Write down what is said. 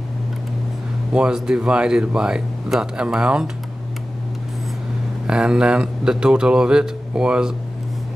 Was divided by that amount, and then the total of it was